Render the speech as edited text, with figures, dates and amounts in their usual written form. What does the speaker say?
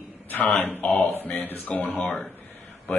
time off, man, just going hard. But